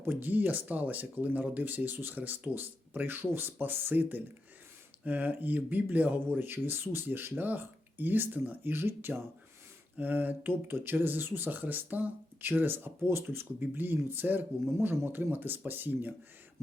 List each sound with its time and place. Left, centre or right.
0.0 s speech: right